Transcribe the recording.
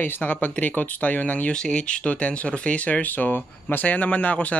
Guys, nakapag 3 coats tayo ng UCH 210 Surfacer. So, masaya naman na ako sa